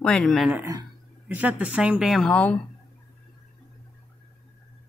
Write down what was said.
Wait a minute. Is that the same damn hole?